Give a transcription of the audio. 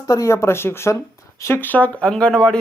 स्तरीय प्रशिक्षण, शिक्षक, अंगणवाडी.